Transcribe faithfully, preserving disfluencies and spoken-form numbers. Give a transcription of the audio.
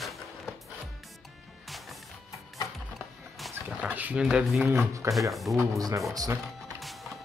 Essa aqui é a caixinha, deve vir um carregador, os negócios, né?